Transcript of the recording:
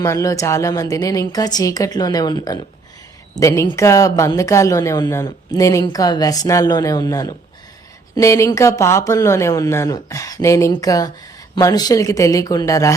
మనలో చాలామంది నేను ఇంకా చీకట్లోనే ఉన్నాను, నేను ఇంకా బంధకాల్లోనే ఉన్నాను, నేను ఇంకా వ్యసనాల్లోనే ఉన్నాను, నేను ఇంకా పాపంలోనే ఉన్నాను, నేను ఇంకా మనుషులకి తెలియకుండా.